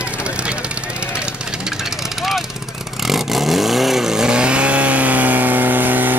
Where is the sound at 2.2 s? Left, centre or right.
Centre.